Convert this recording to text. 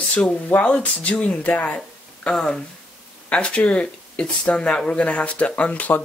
So while it's doing that, after it's done that, we're going to have to unplug